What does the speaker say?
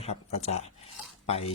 ครับเราจะ ไป